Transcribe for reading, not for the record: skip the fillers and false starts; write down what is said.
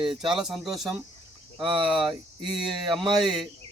చాలా సంతోషం. ఈ అమ్మాయి.